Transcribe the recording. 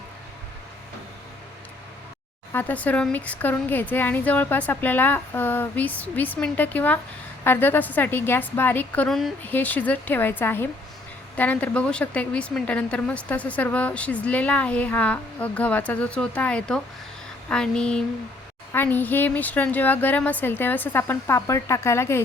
आता सर्व मिक्स करून घ्यायचे आणि जवळपास आपल्याला 20 मिनटं किंवा अर्ध्या तासासाठी गॅस बारीक करून हे शिजत ठेवायचं आहे. त्यानंतर बघू शकता, एक 20 मिनटानंतर मस्त असं सर्व शिजलेला आहे हा गव्हाचा जो चोथा आहे तो. आणि हे मिश्रण जेव्हा गरम असेल त्यावेळेसच आपण पापड टाकायला घ्यायचे.